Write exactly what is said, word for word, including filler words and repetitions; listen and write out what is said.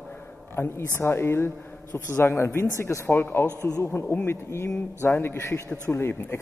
an Israel, sozusagen ein winziges Volk auszusuchen, um mit ihm seine Geschichte zu leben.